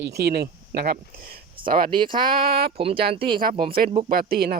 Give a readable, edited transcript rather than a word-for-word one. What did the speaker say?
อีกทีหนึ่งนะครับ สวัสดีครับ ผมจานตี้ครับ ผม Facebook Party นะ